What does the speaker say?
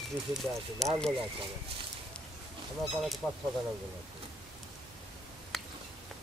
দুই তিনটা আছে, লাঙ্গল আছে। আমার পাড়াতে 5-6টা লাঙ্গল আছে।